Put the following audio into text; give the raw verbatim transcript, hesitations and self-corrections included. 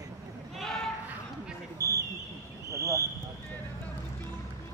Dua dua.